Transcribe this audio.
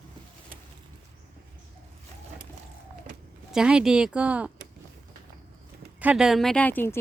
จะให้ดีก็ ถ้าเดินไม่ได้จริงๆ